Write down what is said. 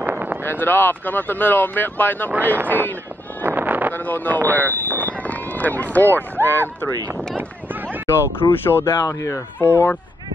Hands it off, come up the middle, met by number 18. Gonna go nowhere. It's gonna be 4th and 3. Go, crucial down here. 4th.